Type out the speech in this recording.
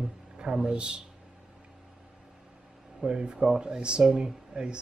Cameras, where we've got a Sony A7.